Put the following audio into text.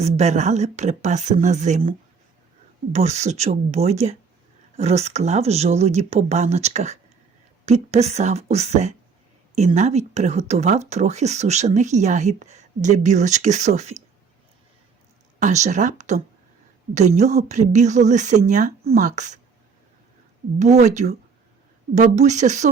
Збирали припаси на зиму. Борсучок Бодя розклав жолуді по баночках, підписав усе і навіть приготував трохи сушених ягід для білочки Софі. Аж раптом до нього прибігло лисеня Макс. Бодю, бабуся.